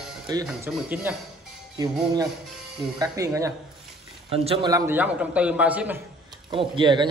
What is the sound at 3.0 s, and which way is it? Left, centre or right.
A man's voice, centre.